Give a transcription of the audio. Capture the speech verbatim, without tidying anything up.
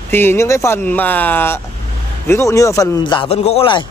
Thì những cái phần mà ví dụ như là phần giả vân gỗ này.